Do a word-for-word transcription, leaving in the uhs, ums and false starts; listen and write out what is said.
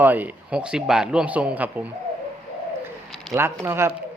ร้อยหกสิบ บาทร่วมส่งครับผม ลักเนาะครับ